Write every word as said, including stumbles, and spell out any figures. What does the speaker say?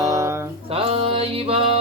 Sai.